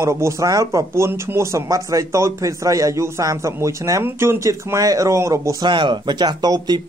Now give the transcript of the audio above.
របួសស្រាល ប្រពន្ធឈ្មោះសម្បត្តិស្រីតូច ភេទស្រី អាយុ31ឆ្នាំ ជនជាតិខ្មែរ រងរបួសស្រាល។ ម្ចាស់តូបទី